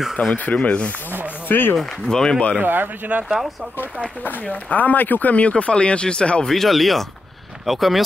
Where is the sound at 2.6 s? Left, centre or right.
Right.